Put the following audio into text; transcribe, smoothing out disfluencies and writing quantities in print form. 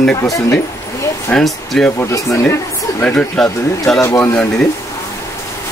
Neck వస్తుంది. Hands 3/4 వస్తుందండి. Light weight cloth ఇది, చాలా బాగుంది అండి ఇది.